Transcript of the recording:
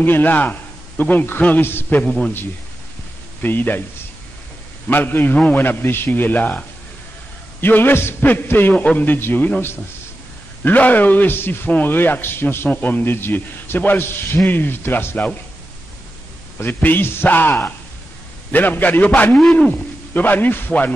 Gen la, yo gon gran respè pou Bondye. Peyi Dayiti. Malgre jan w wè n ap dechire la, yo respekte yon homme de Dieu, wi, nan yon sans. Lè yo resi fè yon reyaksyon sou yon homme de Dieu, se pou al swiv tras la, wi. Paske peyi sa a, lè n ap gade, yo pa nwi nou, yo pa nwi fwa nou.